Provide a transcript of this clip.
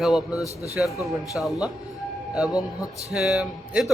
আপনাদের সাথে শেয়ার করবো ইনশাআল্লাহ। এবং হচ্ছে এই তো।